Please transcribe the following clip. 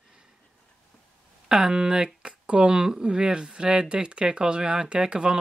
En ik kom weer vrij dicht. Kijk, als we gaan kijken van